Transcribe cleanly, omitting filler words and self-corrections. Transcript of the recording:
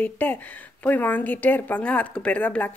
போய் வாங்கிட்டே இருப்பாங்க. அதுக்கு பேர் தான் பிளாக்.